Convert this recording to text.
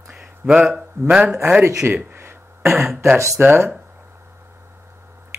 Və mən hər iki dərsdə.